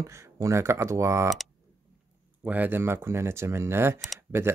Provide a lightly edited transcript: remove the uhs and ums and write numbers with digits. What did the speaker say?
هناك أضواء، وهذا ما كنا نتمناه. بدأ.